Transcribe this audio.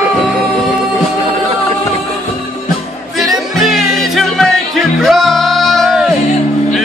Didn't mean to make you cry.